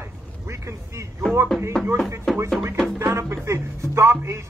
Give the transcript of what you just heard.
We can see your pain, your situation. We can stand up and say, stop Asian.